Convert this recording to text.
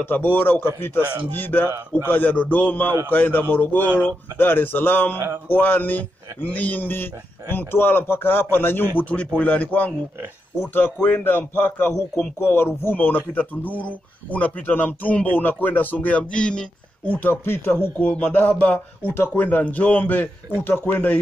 Tabora, ukapita Singida, ukaja Dodoma, ukaenda Morogoro, Dar es Salaam, Pwani, Lindi, Mtwara, mpaka hapa na Nyumbu tulipo wilayani kwangu. Utakwenda mpaka huko mkoa wa Ruvuma, unapita Tunduru, unapita na Mtumbo, unakwenda Songea mjini, utapita huko Madaba, utakwenda Njombe, utakwenda.